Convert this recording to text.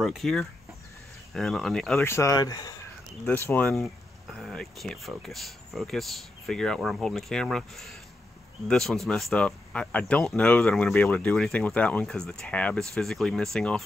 Broke here. And on the other side, this one, I can't focus. Focus, figure out where I'm holding the camera. This one's messed up. I don't know that I'm going to be able to do anything with that one because the tab is physically missing off.